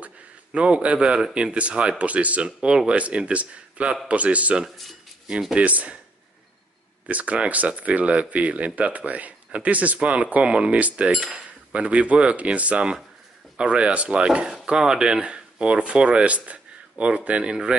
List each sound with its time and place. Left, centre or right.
0.5 s speech: right
4.6 s speech: centre
5.6 s speech: right
7.1 s speech: right